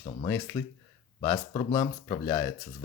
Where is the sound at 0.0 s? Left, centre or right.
Centre.